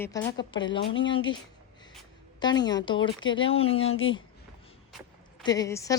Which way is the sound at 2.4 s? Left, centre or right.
Centre.